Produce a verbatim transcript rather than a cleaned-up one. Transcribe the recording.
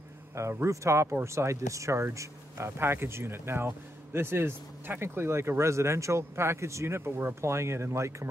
uh, rooftop or side discharge uh, package unit. Now, this is technically like a residential package unit, but we're applying it in light commercial.